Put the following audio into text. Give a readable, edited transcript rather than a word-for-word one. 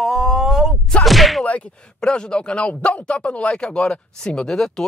Um tapa aí no like pra ajudar o canal. Dá um tapa no like agora. Sim, meu dedo é torto.